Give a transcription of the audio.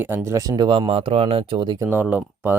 5 ലക്ഷം രൂപ മാത്രമാണ് ചോദിക്കുന്നുള്ളൂ.